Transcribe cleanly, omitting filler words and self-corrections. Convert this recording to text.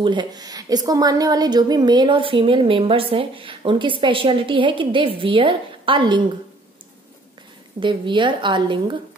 है। इसको मानने वाले जो भी मेल और फीमेल मेंबर्स हैं उनकी स्पेशलिटी है कि they wear a ling, they wear a ling.